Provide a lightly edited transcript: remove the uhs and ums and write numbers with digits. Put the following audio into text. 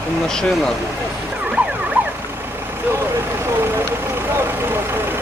Машина.